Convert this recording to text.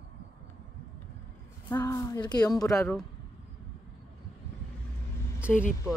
아, 이렇게 연보라로 제일 이뻐.